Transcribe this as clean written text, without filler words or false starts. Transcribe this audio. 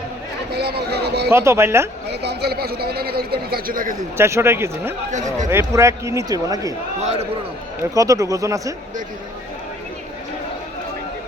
কত বাইলা? 400 টাকা কেজি না? এই পুরো এক কি নিতে হইব নাকি? কতটুকু ওজন আছে?